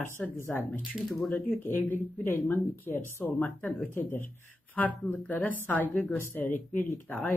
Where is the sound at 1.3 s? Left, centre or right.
Left.